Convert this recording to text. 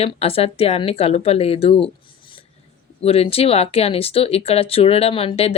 అసత్యాన్ని కలుపలేదు గురించి వ్యాఖ్యానిస్తూ ఇక్కడ చూడడం అంటే.